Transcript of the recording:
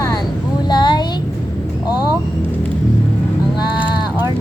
Gulay o mga.